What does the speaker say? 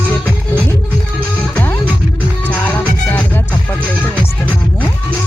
పెట్టుకొని ఇంకా చాలా హుషారుగా చప్పట్లు అయితే వేస్తున్నాము.